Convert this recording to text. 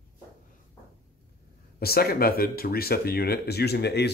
A second method to reset the unit is using the